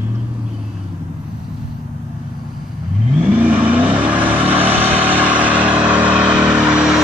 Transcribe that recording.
(no speech)